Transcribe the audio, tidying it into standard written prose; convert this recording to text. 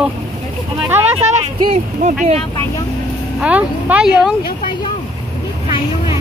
Awas, awas, ki mobil. Payung. Ah, payung. Yang payung. Ini payung.